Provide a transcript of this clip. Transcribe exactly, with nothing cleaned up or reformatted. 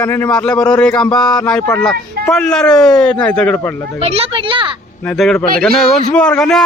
गण्याने मारल्याबरोबर एक आंबा नाही पडला. पडला रे. नाही, दगड पडला, दगड. पडला, पडला. नाही, दगड पडला. गण्या, वन्स मोर गण्या.